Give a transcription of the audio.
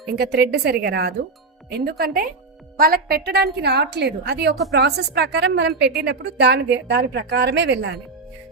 ఇంకా థ్రెడ్ సరిగా రాదు. ఎందుకంటే వాళ్ళకి పెట్టడానికి రావట్లేదు. అది ఒక ప్రాసెస్ ప్రకారం మనం పెట్టినప్పుడు దాని ప్రకారమే వెళ్ళాలి.